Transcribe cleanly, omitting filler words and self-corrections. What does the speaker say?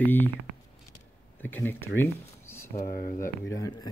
The connector in so that we don't